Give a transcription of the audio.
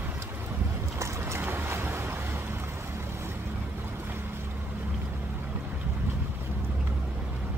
(no speech)